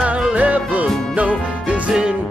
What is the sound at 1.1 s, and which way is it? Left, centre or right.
Music, right.